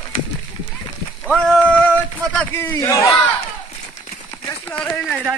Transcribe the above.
Bharat Mata ki.